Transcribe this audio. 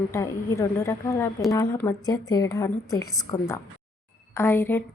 ఈ రెండు రకాల బెల్లాల మధ్య తేడాను తెలుసుకుందాం. ఐరన్.